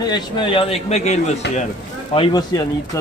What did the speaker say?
Eşme yani ekmek helvası yani. Ayvası yani.